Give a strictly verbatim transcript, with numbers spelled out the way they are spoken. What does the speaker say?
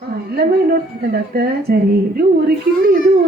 எல்லாமே நோட் பண்ணிட்டேன் டாக்டர். சரி. எப்படியும் ஒரு கிட்னி எதுவும்.